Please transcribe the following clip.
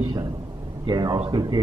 Can auscultate.